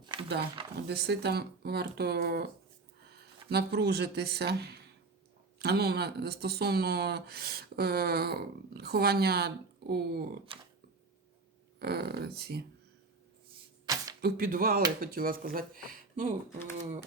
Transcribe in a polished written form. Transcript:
Да, одеситам варто напружитися. А ну, стосовно ховання у підвали, хотіла сказати. Ну,